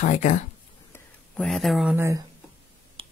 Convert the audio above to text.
Tiger, where there are no.